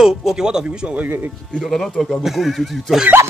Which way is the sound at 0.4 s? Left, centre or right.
Centre.